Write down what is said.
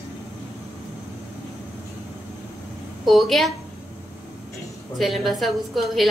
हो गया, चलें बस अब उसको हिला।